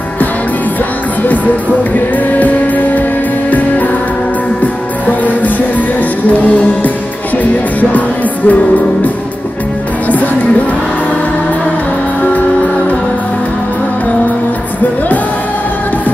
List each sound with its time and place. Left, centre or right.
1.2 s music: left
8.5 s music: left